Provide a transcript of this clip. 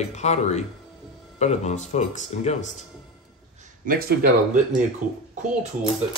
Pottery better than most folks in Ghost. Next, we've got a litany of cool tools that